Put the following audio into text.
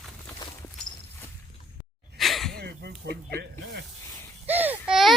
เฮ้ยเพิ่งคนเบะเฮ้ย